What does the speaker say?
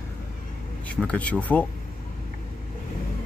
كيف ما كتشوفوا.